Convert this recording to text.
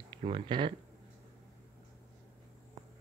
You want that?